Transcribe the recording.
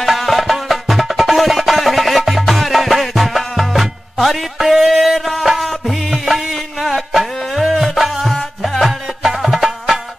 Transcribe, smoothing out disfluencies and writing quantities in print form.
गया गुण, कोई कहेगी मर जा। अरे तेरा भी नखरा झड़ जा।